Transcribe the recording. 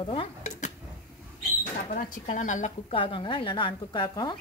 போதும். அப்புறம் சிக்கன்லாம் நல்லா குக் ஆகுங்க, இல்லைன்னா அன்குக் ஆகும்.